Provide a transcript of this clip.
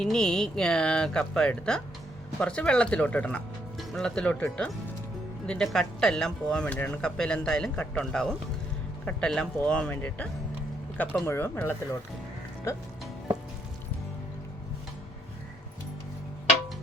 ഇനി കപ്പ എടുത്ത് കുറച്ച് വെള്ളത്തിലോട്ടിടണം. വെള്ളത്തിലോട്ടിട്ട് ഇതിന്റെ കട്ടെല്ലാം പോകാൻ വേണ്ടിയിട്ടാണ്. കപ്പയിൽ എന്തായാലും കട്ടുണ്ടാവും. കട്ടെല്ലാം പോകാൻ വേണ്ടിയിട്ട് കപ്പ മുഴുവൻ വെള്ളത്തിലോട്ടിട്ട്.